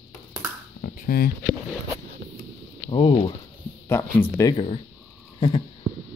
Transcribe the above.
Okay. Oh, that one's bigger.